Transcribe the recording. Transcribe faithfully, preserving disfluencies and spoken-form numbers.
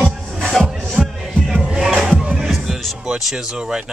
What's good? It's your boy Chisel right now.